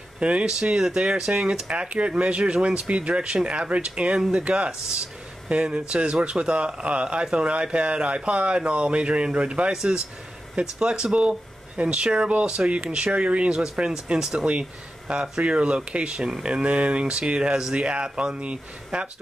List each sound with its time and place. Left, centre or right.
0.2 s speech: right
0.5 s speech: centre
9.7 s speech: centre
16.4 s speech: right